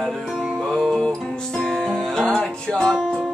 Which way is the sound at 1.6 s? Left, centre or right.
Centre.